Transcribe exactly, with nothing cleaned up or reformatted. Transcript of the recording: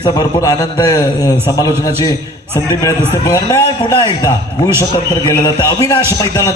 भरपूर आनंद अ, समालोचनाची संधी मिळत असते. दरम्यान पुन्हा एकदा भूस्वतंत्र केलं जातं. अविनाश मैदानात.